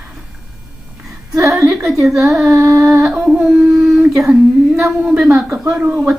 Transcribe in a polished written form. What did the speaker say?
ذلك جزاؤهم جهنم بما كفروا.